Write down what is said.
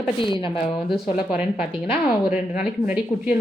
பற்றி நம்ம வந்து சொல்ல போகிறேன்னு பார்த்தீங்கன்னா, ஒரு 2 நாளைக்கு முன்னாடி குற்றியல்.